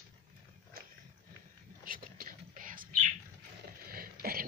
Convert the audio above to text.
Şu beyaz. Elim.